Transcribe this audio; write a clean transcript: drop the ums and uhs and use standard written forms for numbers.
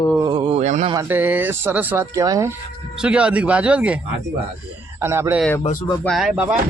તો એમના માટે સરસ વાત કહેવાય છે. શું કહેવાય હાર્દિક બાજુ કે? અને આપણે બસુ બાપા આયા બાપા.